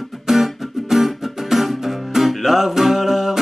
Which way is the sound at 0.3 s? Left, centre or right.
Centre.